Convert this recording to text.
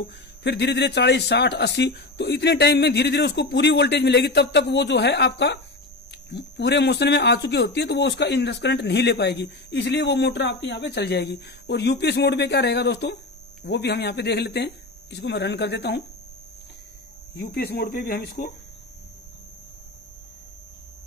फिर धीरे धीरे 40, 60, 80, तो इतने टाइम में धीरे धीरे उसको पूरी वोल्टेज मिलेगी, तब तक वो जो है आपका पूरे मोशन में आ चुकी होती है, तो वो उसका इनरश करंट नहीं ले पाएगी, इसलिए वो मोटर आपके यहाँ पे चल जाएगी। और यूपीएस मोड पे क्या रहेगा दोस्तों, वो भी हम यहाँ पे देख लेते हैं। इसको मैं रन कर देता हूँ। यूपीएस मोड पे भी हम इसको।